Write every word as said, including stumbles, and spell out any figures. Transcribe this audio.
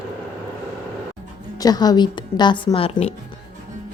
चहा विथ डास मारणे.